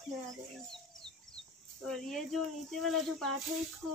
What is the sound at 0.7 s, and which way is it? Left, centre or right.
Speech, centre.